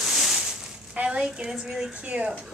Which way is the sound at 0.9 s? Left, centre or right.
Right.